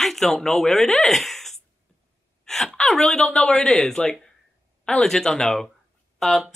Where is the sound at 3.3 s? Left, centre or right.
Left; by 6.4 s centre.